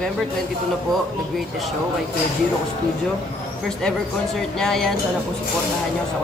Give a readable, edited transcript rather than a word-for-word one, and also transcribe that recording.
November 22 na po, The Greatest Show kay Kuya Jiro Custodio. First ever concert niya yan. Sana po suportahan niyo sa